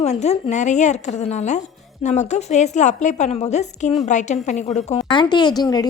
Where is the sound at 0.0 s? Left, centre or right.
Left.